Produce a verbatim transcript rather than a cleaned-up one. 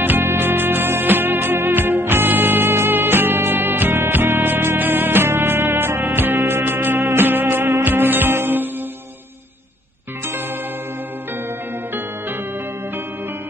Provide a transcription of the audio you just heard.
(no speech)